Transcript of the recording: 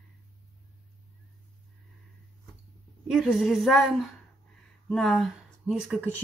И разрезаем на несколько